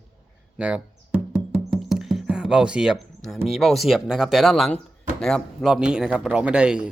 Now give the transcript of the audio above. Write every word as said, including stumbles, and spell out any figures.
นะครับ เบ้าเสียบมีเบ้าเสียบนะครับ แต่ด้านหลังนะครับ รอบนี้นะครับเราไม่ได้